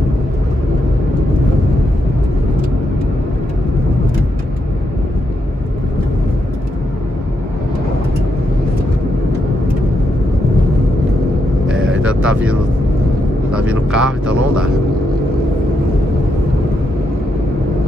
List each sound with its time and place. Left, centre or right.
11.8 s vehicle: right
12.1 s music: centre
13.7 s speech: centre